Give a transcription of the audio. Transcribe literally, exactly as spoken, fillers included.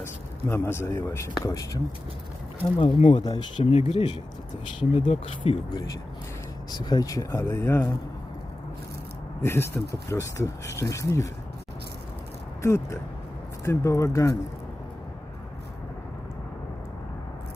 Mama zajęła się kością, a młoda jeszcze mnie gryzie. To, to jeszcze mnie do krwi ugryzie. Słuchajcie, ale ja jestem po prostu szczęśliwy. Tutaj, w tym bałaganie.